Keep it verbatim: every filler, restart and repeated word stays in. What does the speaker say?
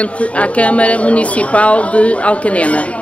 À Câmara Municipal de Alcanena.